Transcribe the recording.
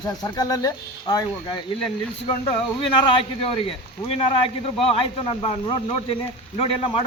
ಸರ್ಕಲಲ್ಲಿ ಇಲ್ಲೇ ನಿಲ್ಸ್ಕೊಂಡು ಹೂವಿನ ಹಾರ ಹಾಕಿದ್ವಿ ಅವರಿಗೆ. ಹೂವಿನ ಹಾರ ಹಾಕಿದ್ರು, ಬಾ ಆಯಿತು, ನಾನು ಬಾ ನೋಡ್ತೀನಿ, ನೋಡಿ ಎಲ್ಲ ಮಾಡು.